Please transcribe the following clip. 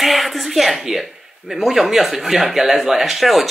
Te, hát ez milyen hír? Mi az, hogy hogyan kell lezajlani? Ezt sehogy.